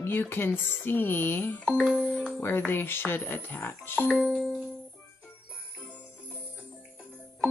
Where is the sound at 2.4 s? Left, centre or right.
Left.